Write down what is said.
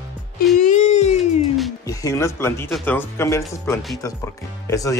Y hay unas plantitas, tenemos que cambiar estas plantitas porque esas